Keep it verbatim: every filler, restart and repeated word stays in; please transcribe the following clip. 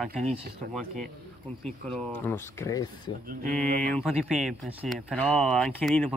Anche lì c'è stato qualche un piccolo... Uno screzio. E un po' di pepe, sì, però anche lì dopo.